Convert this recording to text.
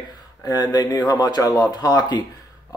and they knew how much I loved hockey.